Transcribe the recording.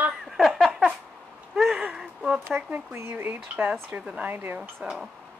Well, technically you age faster than I do, so.